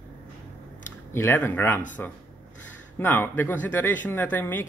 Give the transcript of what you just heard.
11 grams. Now, the consideration that I make